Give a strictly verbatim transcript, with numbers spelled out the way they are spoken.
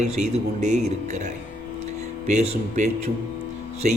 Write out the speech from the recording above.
செய்து கொண்டே இருக்கிறாய். பேசும் பேச்சும்.